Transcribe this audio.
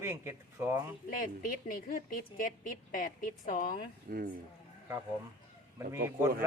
วิ่ง 7 2 เลขติดนี่คือติด 7 ติด 8 ติด 2 ครับผม มันมีบน